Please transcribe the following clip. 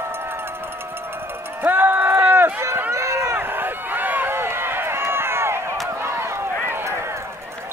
Pass!